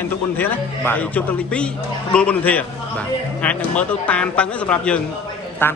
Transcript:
ទៅប៊ុនធាណា បាទ ជួបទឹកទី2ផ្ដួលប៊ុនធា បាទ អាចនឹងមើលទៅតានតឹងសម្រាប់យើង។ តាន។